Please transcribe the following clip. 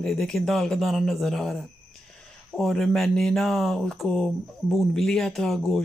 देखिए दाल का दाना नज़र आ रहा है। और मैंने ना उसको भून भी लिया था गोश्त।